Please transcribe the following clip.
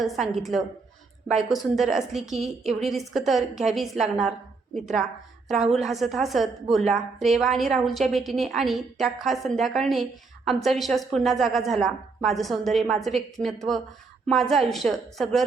सांगितलं. बायको सुंदर असली की एवढी रिस्क तर घ्यावीच लागणार मित्रा, राहुल हसत हसत बोलला. रेवा आणि राहुलच्या भेटीने आणि त्या खास संध्याकाळने आमचा विश्वास पुन्हा जागा झाला. माझं सौंदर्य, माझं व्यक्तिमत्व, माझं आयुष्य सगळं.